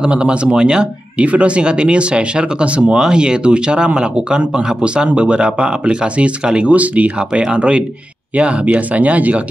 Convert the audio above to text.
Teman-teman semuanya, di video singkat ini saya share ke kalian semua yaitu cara melakukan penghapusan beberapa aplikasi sekaligus di HP Android. Ya, biasanya jika